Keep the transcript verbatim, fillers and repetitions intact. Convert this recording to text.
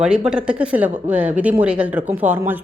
வழிபடுறதுக்கு சில விதிமுறைகள் இருக்கும், ஃபார்மாலிட்டி.